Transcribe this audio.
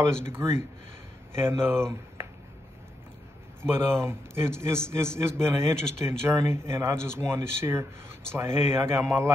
Degree, and but it's been an interesting journey, and I just wanted to share. It's like, hey, I got my life.